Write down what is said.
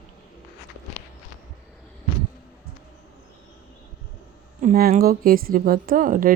Mango kesari bath ready.